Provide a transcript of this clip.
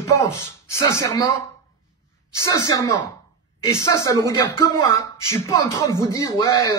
Pense sincèrement, sincèrement, et ça, ça ne regarde que moi, hein. Je suis pas en train de vous dire, ouais,